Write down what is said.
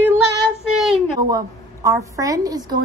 Laughing. So, our friend is going.